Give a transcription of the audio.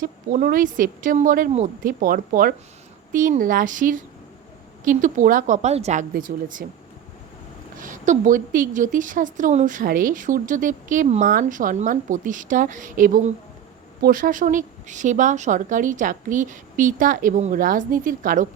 15ই সেপ্টেম্বরের মধ্যে পরপর তিন রাশির কিন্তু পোড়া কপাল জাগতে চলেছে। তো বৈদিক জ্যোতিষশাস্ত্র অনুসারে সূর্যদেবকে মান সম্মান, প্রতিষ্ঠা এবং প্রশাসনিক সেবা, সরকারি চাকরি, পিতা এবং রাজনীতির কারক।